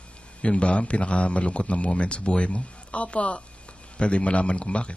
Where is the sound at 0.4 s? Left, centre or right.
Left.